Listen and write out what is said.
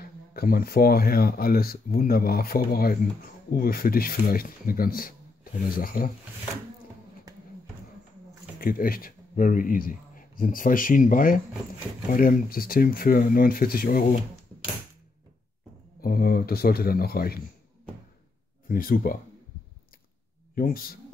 Kann man vorher alles wunderbar vorbereiten. Uwe, für dich vielleicht eine ganz tolle Sache. Geht echt very easy. Es sind zwei Schienen bei dem System für 49 Euro. Das sollte dann auch reichen. Finde ich super. Jungs.